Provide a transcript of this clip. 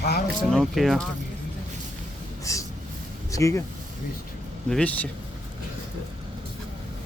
Nokia. Скільки? 200. 200.